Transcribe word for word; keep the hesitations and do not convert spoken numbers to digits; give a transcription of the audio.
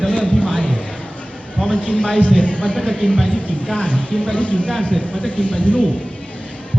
จะเริ่มที่ใบ พอมันกินใบเสร็จ มันก็จะกินไปที่กิ่งก้าน กินไปที่กิ่งก้านเสร็จ มันจะกินไปที่ลูก